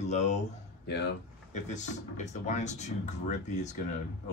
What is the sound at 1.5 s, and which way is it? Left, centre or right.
Speech, left.